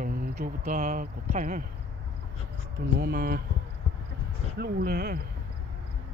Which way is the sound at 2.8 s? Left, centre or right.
Right.